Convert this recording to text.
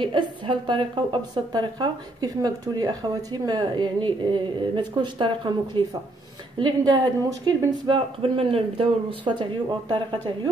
أسهل طريقه وابسط طريقه كيف ما قلتوا لي اخواتي، ما يعني ما تكونش طريقه مكلفة. اللي عندها هذا المشكل، بالنسبة قبل ما نبداو الوصفة تاع اليوم او الطريقة تاع اليوم.